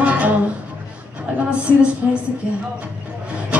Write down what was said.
Oh, I'm gonna see this place again.